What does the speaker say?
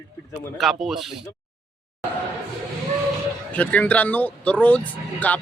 कापूस. शेतकरी मित्रांनो, दररोज.